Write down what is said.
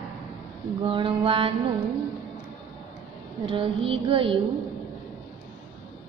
ગણવાનું રહી ગયું.